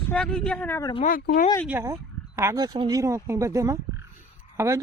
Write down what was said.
વાગી ગયા છે ને આપણે મગ વવાઈ ગયા છે આગળ જીરો બધેમાં. હવે.